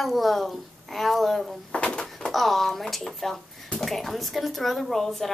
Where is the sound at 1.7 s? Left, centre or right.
Left.